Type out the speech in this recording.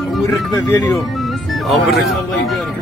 أول ركبه فيها اليوم. أول ركبه. الله يبارك.